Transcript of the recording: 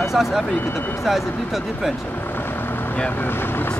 South Africa, the brick size is a little different. Yeah, the brick.